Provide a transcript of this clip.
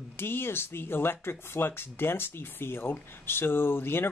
D is the electric flux density field, so the integral